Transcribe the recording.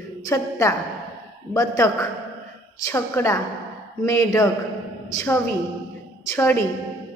છત્તા, બતક, છકડા, મેઢક, છવી, છડી.